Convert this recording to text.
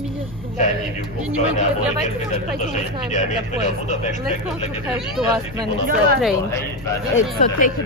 Felhívjuk Ukrajnából érkezett utasaink figyelmét, hogy a Budapestre Let's go to help to ask when it's a train. It's so take.